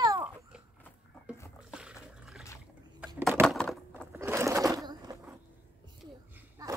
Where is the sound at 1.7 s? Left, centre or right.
Centre.